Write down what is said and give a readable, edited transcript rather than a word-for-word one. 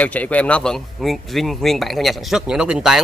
Keo chỉ của em nó vẫn nguyên bản theo nhà sản xuất, những nốt đinh tán.